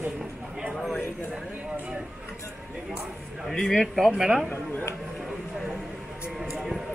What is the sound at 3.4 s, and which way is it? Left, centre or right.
Speech, centre.